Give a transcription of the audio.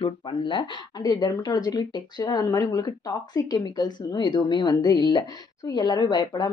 Include பண்ணல. And இது dermatologically Dexter அந்த மாதிரி உங்களுக்கு டாக்ஸிக் கெமிக்கல்ஸ்னும் எதுவுமே வந்து இல்லை. ஸோ எல்லாருமே பயப்படாமல்.